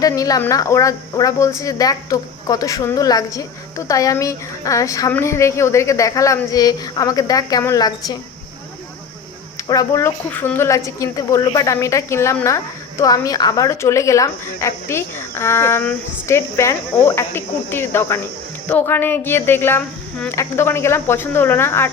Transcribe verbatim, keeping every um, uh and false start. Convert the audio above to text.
এটা নিলাম না। ওরা ওরা বলছে যে দেখ তো কত সুন্দর লাগছে। তো তাই আমি সামনে রেখে ওদেরকে দেখালাম যে আমাকে দেখ কেমন লাগছে। ওরা বললো খুব সুন্দর লাগছে, কিনতে বললো, বাট আমি এটা কিনলাম না। তো আমি আবারও চলে গেলাম একটি স্ট্রেট প্যান্ট ও একটি কুর্তির দোকানে। তো ওখানে গিয়ে দেখলাম, একটা দোকানে গেলাম, পছন্দ হলো না। আর।